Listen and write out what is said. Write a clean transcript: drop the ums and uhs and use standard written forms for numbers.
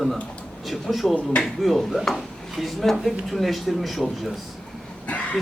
Çıkmış olduğumuz bu yolda hizmetle bütünleştirmiş olacağız.